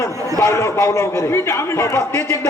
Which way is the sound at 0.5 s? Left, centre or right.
Left.